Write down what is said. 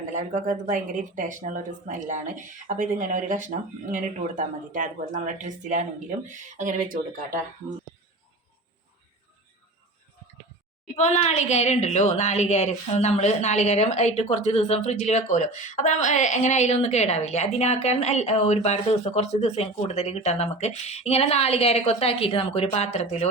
ഉണ്ടല്ലോ, അവർക്കൊക്കെ അത് ഭയങ്കര ഇറിറ്റേഷനുള്ളൊരു സ്മെല്ലാണ്. അപ്പോൾ ഇതിങ്ങനെ ഒരു കഷ്ണം ഇങ്ങനെ ഇട്ട് കൊടുത്താൽ മതി. അതുപോലെ നമ്മുടെ ഡ്രസ്സിലാണെങ്കിലും അങ്ങനെ വെച്ച് കൊടുക്കാം കേട്ടോ. ഇപ്പോൾ നാളികേരം ഉണ്ടല്ലോ, നാളികേരം നമ്മൾ നാളികേരം ആയിട്ട് കുറച്ച് ദിവസം ഫ്രിഡ്ജിൽ വെക്കുമല്ലോ. അപ്പം എങ്ങനെ ആയാലും ഒന്നും കേടാവില്ല. അതിനേക്കാൾ ഒരുപാട് ദിവസം, കുറച്ച് ദിവസം കൂടുതൽ കിട്ടാൻ നമുക്ക് ഇങ്ങനെ നാളികേര കൊത്താക്കിയിട്ട് നമുക്കൊരു പാത്രത്തിലോ.